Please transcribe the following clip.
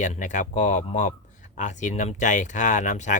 ยนนะครับ ก็มอบอาสินน้ำใจค่าน้ำชา